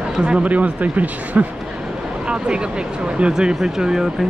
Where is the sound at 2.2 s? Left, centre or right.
Right.